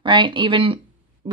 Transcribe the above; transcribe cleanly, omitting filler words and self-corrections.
Right? Even